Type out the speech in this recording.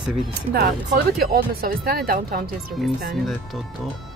Se vidi se. Da, Hollywood je odmah s ove strane, downtown je s druge strane. Mislim da je to to.